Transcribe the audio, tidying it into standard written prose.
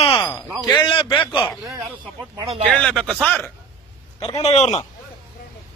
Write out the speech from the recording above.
ಕೇಳಲೇಬೇಕು. ಯಾರು ಸಪೋರ್ಟ್ ಮಾಡಲ್ಲ. ಕೇಳಲೇಬೇಕು ಸರ್. ಕರ್ಕೊಂಡೋಗಿ ಅವ್ರನ್ನ.